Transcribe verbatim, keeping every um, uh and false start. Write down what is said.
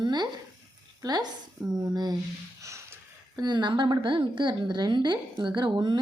ஒன்று ப்ளஸ் மூணு. இப்போ இந்த நம்பர் மட்டும் பாருங்க. இங்கே இந்த ரெண்டு, இங்கே இருக்கிற ஒன்று.